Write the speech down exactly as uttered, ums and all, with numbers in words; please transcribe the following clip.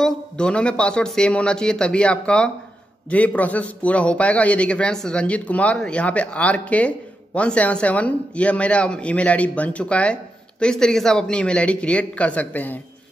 दोनों में password same होना चाहिए, तभी आपका जो ये प्रोसेस पूरा हो पाएगा। ये देखिए फ्रेंड्स, रंजीत कुमार, यहाँ पे R K one seven seven, ये मेरा email I D बन चुका है। तो इस तरीके से आप अपनी email I D create कर सकते हैं।